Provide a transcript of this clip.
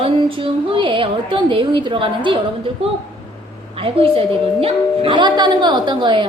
전, 중, 후에 어떤 내용이 들어가는지 여러분들 꼭 알고 있어야 되거든요. 알았다는 건 어떤 거예요?